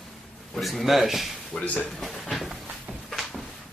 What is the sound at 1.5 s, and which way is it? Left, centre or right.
Speech, left.